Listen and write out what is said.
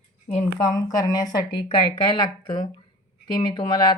विणकाम करण्यासाठी काय काय लागतं ते मी तुम्हाला.